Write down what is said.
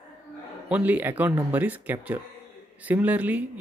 Only account number is captured. Similarly,